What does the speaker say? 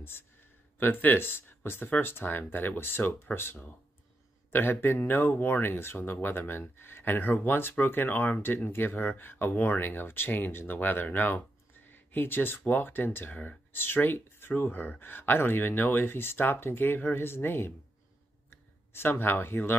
But this was the first time that it was so personal. There had been no warnings from the weatherman, and her once broken arm didn't give her a warning of change in the weather, no. He just walked into her, straight through her. I don't even know if he stopped and gave her his name. Somehow he learned.